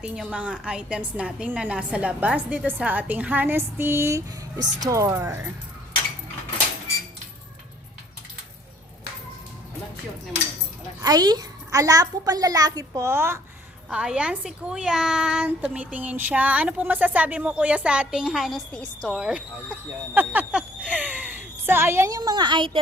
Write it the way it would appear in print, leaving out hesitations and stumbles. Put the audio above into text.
Yung mga items natin na nasa labas dito sa ating Honesty Store. Ay, ala po panlalaki po. Ayan si Kuya. Tumitingin siya. Ano po masasabi mo, Kuya, sa ating Honesty Store? Ayos yan, ayos. So, ayan yung mga items.